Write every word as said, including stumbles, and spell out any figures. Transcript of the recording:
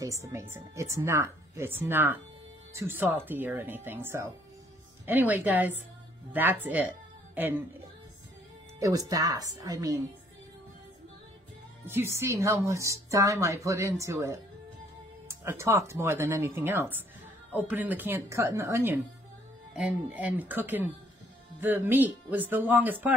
Tastes amazing. It's not, it's not too salty or anything. So anyway, guys, that's it. And it was fast. I mean, you've seen how much time I put into it. I talked more than anything else. Opening the can, cutting the onion, and, and cooking the meat was the longest part.